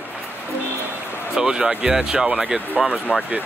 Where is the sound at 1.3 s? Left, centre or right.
Centre.